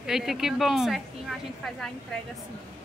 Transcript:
Eita, que bom. Certinho, a gente faz a entrega assim.